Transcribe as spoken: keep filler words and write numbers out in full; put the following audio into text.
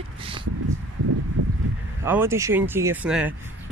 А вот еще интересная.